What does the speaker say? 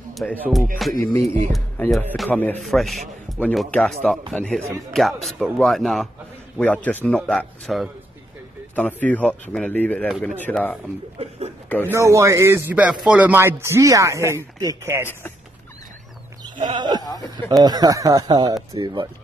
But it's all pretty meaty and you'll have to come here fresh when you're gassed up and hit some gaps. But right now, we are just not that. So, done a few hops, we're going to leave it there, we're going to chill out and go. You know what it is, you better follow my G out here, you dickheads. Too much.